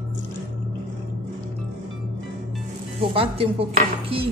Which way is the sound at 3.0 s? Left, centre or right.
Right.